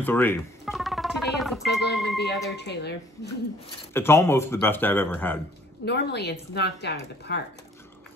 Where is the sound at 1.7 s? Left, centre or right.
Left.